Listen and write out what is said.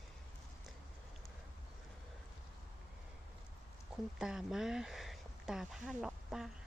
คุณตามา คุณตาพาเลาะป่า